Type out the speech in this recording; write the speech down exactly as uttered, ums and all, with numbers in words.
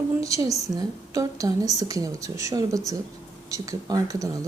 Bunun içerisine dört tane sık iğne batıyoruz. Şöyle batıp çıkıp arkadan alıp.